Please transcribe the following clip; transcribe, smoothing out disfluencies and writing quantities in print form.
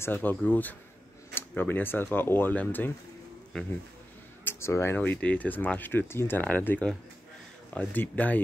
Yourself a growth, rubbing yourself for all them thing. So right now the date is March 13th and I take a deep dive.